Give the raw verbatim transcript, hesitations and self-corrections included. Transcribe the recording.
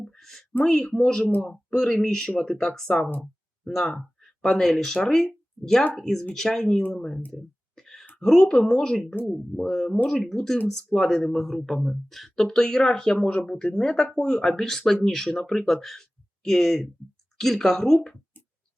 Ми їх можемо переміщувати так само на панелі шари, як і звичайні елементи. Групи можуть, бу- е, можуть бути складеними групами. Тобто ієрархія може бути не такою, а більш складнішою. Наприклад, е, кілька груп.